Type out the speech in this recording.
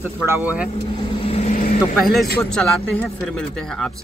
तो थोड़ा वो है, तो पहले इसको चलाते हैं फिर मिलते हैं आपसे।